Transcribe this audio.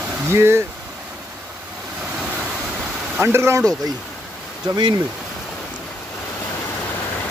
ये अंडरग्राउंड हो गई जमीन में।